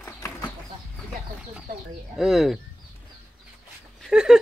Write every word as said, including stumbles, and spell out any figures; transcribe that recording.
Ừ.